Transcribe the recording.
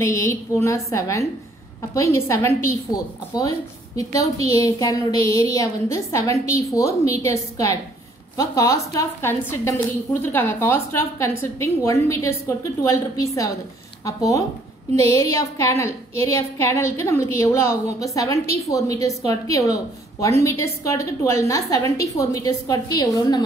8 போனால் 7, அப்போ இங்கே 74. அப்போது வித்தவுட் கேனலோட ஏரியா வந்து 74 மீட்டர் ஸ்கொயர். இப்போ cost of construct நம்மளுக்கு இங்கே கொடுத்துருக்காங்க. Cost of constructing 1 metre ஸ்கொயருக்கு 12 ருபீஸ் ஆகுது. அப்போது இந்த area of canal, area of கேனலுக்கு நம்மளுக்கு எவ்வளோ ஆகும்? அப்போ 74 மீட்டர் ஸ்கொயருக்கு எவ்வளோ? 1 மீட்டர் ஸ்கொயருக்கு 12னா 74 மீட்டர் ஸ்கொயருக்கு எவ்வளோன்னு நம்ம.